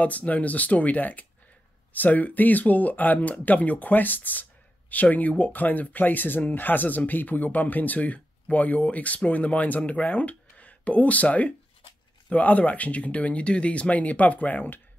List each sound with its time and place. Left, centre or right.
0.0 s speech: left